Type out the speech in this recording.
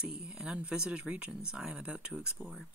Sea and unvisited regions I am about to explore.